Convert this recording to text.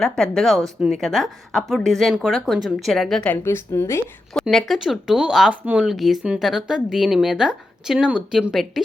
పెద్దగా వస్తుంది కదా, అప్పుడు డిజైన్ కూడా కొంచెం చిరగ్గా కనిపిస్తుంది. నెక్క చుట్టూ హాఫ్ మూన్ గీసిన తర్వాత దీని మీద చిన్న ముత్యం పెట్టి.